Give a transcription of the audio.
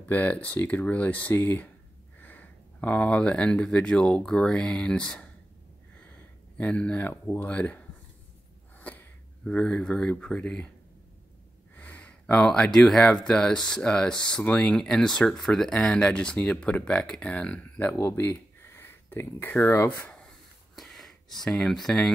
Bit so you could really see all the individual grains in that wood. Very, very pretty. Oh, I do have the sling insert for the end. I just need to put it back in. That will be taken care of. Same thing.